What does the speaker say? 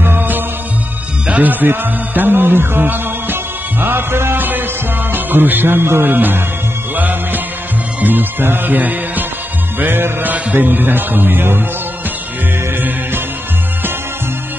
Desde tan lejos, cruzando el mar, mi nostalgia vendrá con vos.